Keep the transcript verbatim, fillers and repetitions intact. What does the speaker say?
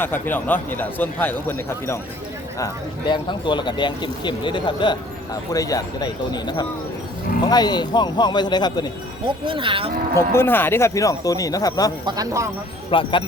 ครับพี่น้องเนาะนี่แหละส่วนไผ่ของเพิ่นนะครับพี่น้อง อ่าแดงทั้งตัวแล้วก็แดงเข้มๆเลยเด้อครับเด้ออ่าผู้ใดอยากจะได้ตัวนี้นะครับ ของไอ้ห้องห้องไว้เท่าไหร่ครับตัวนี้ หกหมื่นหา หกหมื่นห้าเด้อครับพี่น้องตัวนี้นะครับเนาะ ประกันทองครับ ประกัน